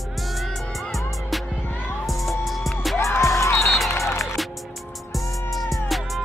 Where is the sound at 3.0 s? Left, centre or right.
Left.